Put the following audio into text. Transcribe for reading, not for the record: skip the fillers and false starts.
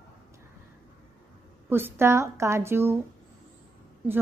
पुस्ता, काजू।